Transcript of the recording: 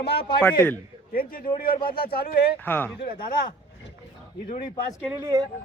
पाटील. त्यांची जोडीवर बदला चालू आहे. दादा, ही जोडी पास केलेली आहे.